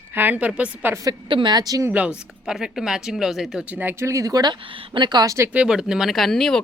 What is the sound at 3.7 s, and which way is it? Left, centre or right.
Speech, right.